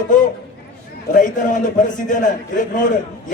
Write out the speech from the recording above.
ರೈತರ ಒಂದು ಪರಿಸ್ಥಿತಿಯನ್ನ ಇದಕ್ಕೆ ನೋಡಿ.